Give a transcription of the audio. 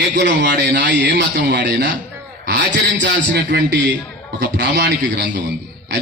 ఏ కులం వాడైనా ఏ మతం వాడైనా ఆచరించాల్సినటువంటి ఒక ప్రామాణిక గ్రంథం ఉంది.